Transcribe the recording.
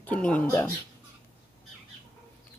Que linda.